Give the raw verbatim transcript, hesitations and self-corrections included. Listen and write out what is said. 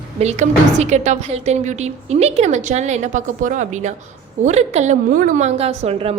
Welcome to Secret of Health and Beauty. இன்றைக்கி நம்ம சேனலில் என்ன பார்க்க போகிறோம் அப்படின்னா, ஒரு கல்ல மூணு மாங்காய் சொல்கிற.